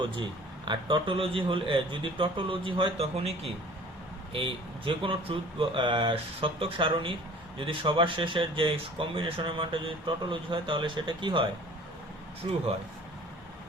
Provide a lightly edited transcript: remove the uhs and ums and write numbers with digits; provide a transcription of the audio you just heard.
আর tautology হলে, যদি tautology হয় তখনই কি এই যে কোনো ট্রুথ সত্যক সারণীর যদি সবার শেষের যে কম্বিনেশনের মানটা যদি টটোলজি হয়, তাহলে সেটা কি হয়? ট্রু হয়।